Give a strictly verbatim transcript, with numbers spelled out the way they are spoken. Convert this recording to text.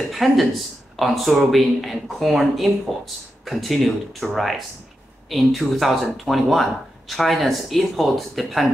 Dependence on soybean and corn imports continued to rise. In two thousand twenty-one, China's import dependence